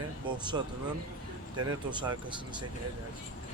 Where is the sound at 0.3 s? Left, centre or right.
Centre.